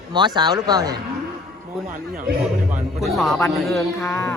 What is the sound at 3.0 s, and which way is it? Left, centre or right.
Speech, centre.